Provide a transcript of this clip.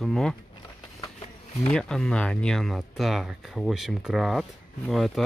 Но не она, не она. Так, 8 крат. Но это